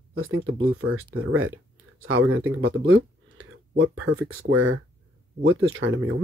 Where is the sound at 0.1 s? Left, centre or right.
Right.